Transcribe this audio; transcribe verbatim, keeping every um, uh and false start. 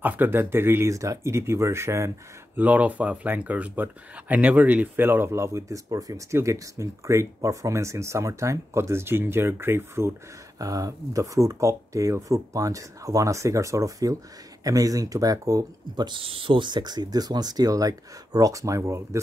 After that, they released a E D P version, lot of uh, flankers, but I never really fell out of love with this perfume. Still gets me great performance in summertime. Got this ginger, grapefruit, uh, the fruit cocktail, fruit punch, Havana cigar sort of feel. Amazing tobacco, but so sexy. This one still like rocks my world. This